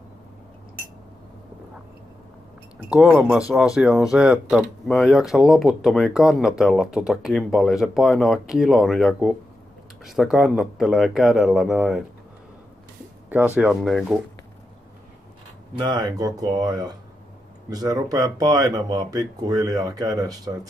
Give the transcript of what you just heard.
Kolmas asia on se, että mä en jaksa loputtomiin kannatella tota gimbalia. Se painaa kilon ja kun sitä kannattelee kädellä näin. Käsi on niinku näin koko ajan. Niin se rupeaa painamaan pikkuhiljaa kädessä. Et